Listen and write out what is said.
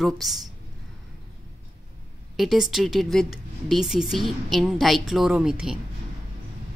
Groups. It is treated with DCC in dichloromethane.